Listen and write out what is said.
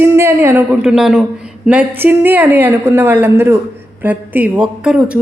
నచ్చింది అని అనుకుంటున్నాను. నచ్చింది అని అనుకున్న వాళ్ళందరూ ప్రతి ఒక్కరూ.